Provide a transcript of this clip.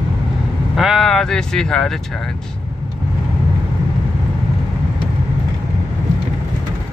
Ah, at least he had a chance.